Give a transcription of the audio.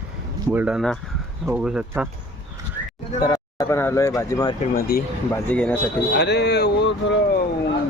बुलढाणा, बघू शकता. तर आपण आलो आहे भाजी मार्केटमध्ये भाजी घेण्यासाठी. अरे, वो थोड़ा.